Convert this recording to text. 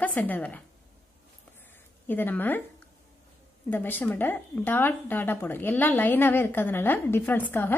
Centre வர இதை நம்ம இந்த மெஷர்மெண்ட்டை டாட் டாட்டாக போடும். எல்லாம் லைனாகவே இருக்கிறதுனால டிஃப்ரென்ஸ்க்காக.